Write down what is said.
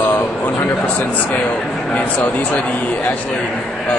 100% scale, and so these are the actually